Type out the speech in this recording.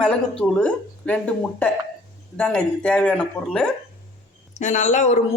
மிளகுத்தூள், 2 முட்டை. இதாங்க இதுக்கு தேவையான பொருள். நல்லா ஒரு